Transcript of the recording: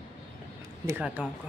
दिखाता हूँ आपको।